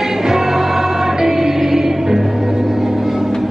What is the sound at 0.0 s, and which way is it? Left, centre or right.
Music, centre.